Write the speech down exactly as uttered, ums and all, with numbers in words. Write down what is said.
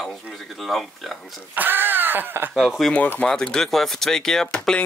Anders moet ik het lampje aanzetten. Nou, goedemorgen maat. Ik druk wel even twee keer. Pling.